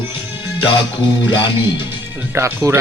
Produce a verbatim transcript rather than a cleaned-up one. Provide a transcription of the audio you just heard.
Daku Rani. Daku.